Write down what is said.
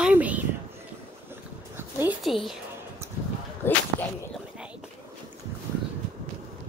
I mean, Lucy gave me lemonade.